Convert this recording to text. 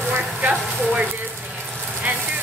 Work just for Disney. And through